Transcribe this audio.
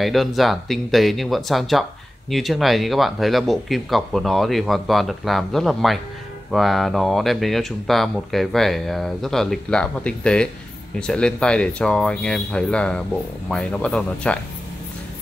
Đơn giản, tinh tế nhưng vẫn sang trọng. Như chiếc này thì các bạn thấy là bộ kim cọc của nó thì hoàn toàn được làm rất là mảnh và nó đem đến cho chúng ta một cái vẻ rất là lịch lãm và tinh tế. Mình sẽ lên tay để cho anh em thấy là bộ máy nó bắt đầu nó chạy.